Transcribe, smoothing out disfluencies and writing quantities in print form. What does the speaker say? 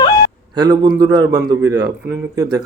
Hello বন্ধুরা আর বান্ধবীরা, আপোনালোকে দেখা।